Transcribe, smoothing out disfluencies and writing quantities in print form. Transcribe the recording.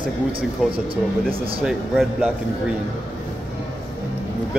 Roots and Culture Tour, but this is straight red, black, and green.